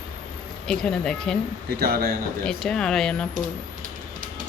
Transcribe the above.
এখানে দেখেন। এটা 2.5 আনাতে আছে। এটা 2.5 আনা পড়বে।